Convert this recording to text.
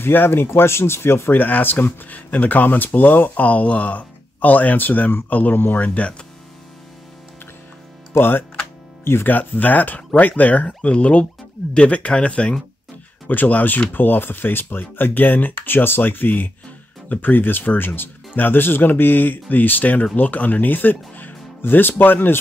If you have any questions, feel free to ask them in the comments below. I'll answer them a little more in depth. But you've got that right there, the little divot kind of thing, which allows you to pull off the faceplate. Again, just like the previous versions. Now, this is going to be the standard look underneath it. This button is